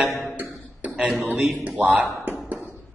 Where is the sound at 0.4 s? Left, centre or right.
Right.